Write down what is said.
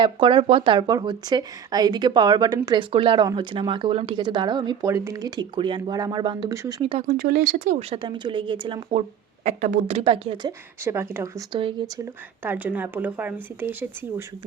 Tap করার পর তারপর হচ্ছে, আর এদিকে power button press করলে আর অন হচ্ছে না। মাকে বললাম ঠিক আছে দাঁড়াও, আমি পরের দিন গিয়ে ঠিক করিয়ে আনবো। আর আমার বান্ধবী সুস্মিতা এখন চলে এসেছে, ওর সাথে আমি চলে গিয়েছিলাম। ওর একটা বদ্রি পাখি আছে, সে পাখিটা অসুস্থ হয়ে গিয়েছিলো, তার জন্য অ্যাপোলো ফার্মেসিতে এসেছি ওষুধ।